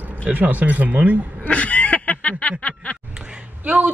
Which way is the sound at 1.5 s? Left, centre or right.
Left.